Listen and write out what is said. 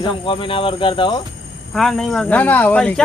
કોમે ના વળગાડતા હો. હા, નહીં. ના, ના, હવે નહીં. પૈસા.